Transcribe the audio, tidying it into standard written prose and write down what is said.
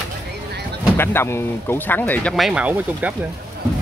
Một cánh đồng củ sắn thì chắc mấy mẫu mới cung cấp nữa.